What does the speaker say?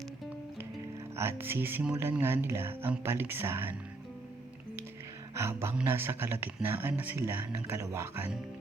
At sisimulan nga nila ang paligsahan. Habang nasa kalagitnaan na sila ng kalawakan,